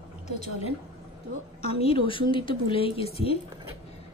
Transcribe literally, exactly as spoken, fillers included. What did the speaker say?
তো চলেন, তো আমি রসুন দিতে ভুলেই গেছি।